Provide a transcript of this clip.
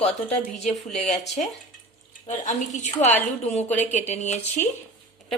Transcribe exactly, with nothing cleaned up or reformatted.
কতটা ভিজে ফুলে গেছে। এবার আমি কিছু আলু ডুমো করে কেটে নিয়েছি। একটা।